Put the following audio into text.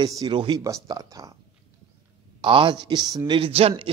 सिरोही बसता था। आज इस निर्जन।